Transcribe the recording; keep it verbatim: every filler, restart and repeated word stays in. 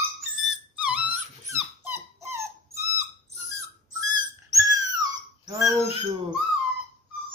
تموم شد.